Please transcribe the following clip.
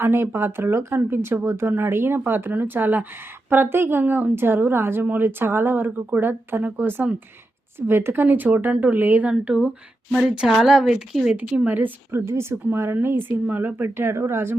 అనే పాత్రలో కనిపించబోతున్నాడు. ఈయన పాత్రను చాలా ప్రత్యేకంగా ఉంచారు రాజమౌళి. చాలా వరకు కూడా తన కోసం వెతకని చోటంటూ లేదంటూ మరి చాలా వెతికి వెతికి మరి పృథ్వీ సుకుమారన్ని ఈ సినిమాలో పెట్టాడు.